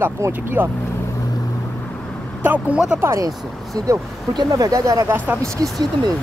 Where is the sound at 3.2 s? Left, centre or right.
Right.